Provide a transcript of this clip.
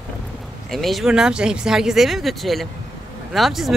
Mecbur ne yapacağız? Hepsi herkesi eve mi götürelim? Ne yapacağız?